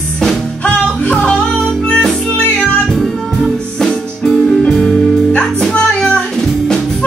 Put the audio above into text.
How hopelessly I'm lost. That's why I.